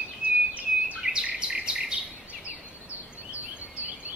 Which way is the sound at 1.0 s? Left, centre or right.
Right.